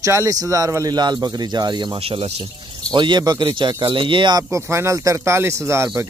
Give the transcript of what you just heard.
40,000 वाली लाल बकरी जा रही है माशाल्लाह से। और ये बकरी चेक कर लें, ये आपको फाइनल 43,000 रुपये।